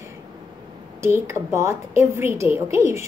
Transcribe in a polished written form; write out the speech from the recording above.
Take a bath every day, okay?